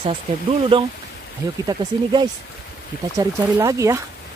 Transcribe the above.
Subscribe dulu dong. Ayo kita ke sini guys. Kita cari-cari lagi ya.